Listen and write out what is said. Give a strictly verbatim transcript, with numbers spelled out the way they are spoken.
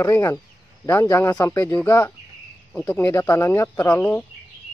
Kekeringan. Dan jangan sampai juga untuk media tanamnya terlalu.